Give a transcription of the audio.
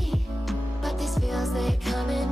But these feels, they come in.